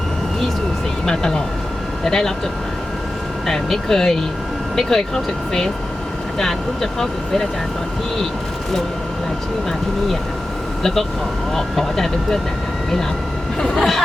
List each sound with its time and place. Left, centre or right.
1.0 s speech: centre
3.4 s speech: centre
11.5 s speech: centre
13.7 s speech: centre